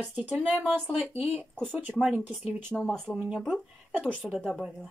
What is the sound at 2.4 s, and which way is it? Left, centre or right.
Speech, right.